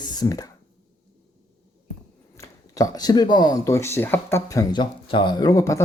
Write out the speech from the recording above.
자, 11번 또 역시 합답형이죠. 자, 이런 거 받아.